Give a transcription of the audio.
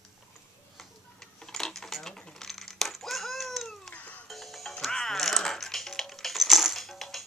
Okay. Guess not.